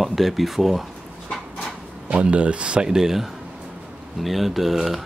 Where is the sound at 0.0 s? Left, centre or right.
Centre.